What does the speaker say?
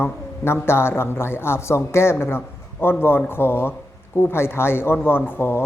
ນ້ຳตาหลั่งไหลอาบสองแก้มนะพี่น้อง อ้อนวอนขอกู้ภัยไทย อ้อนวอนขอ